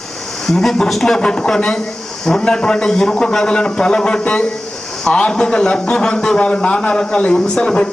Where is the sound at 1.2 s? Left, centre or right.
Centre.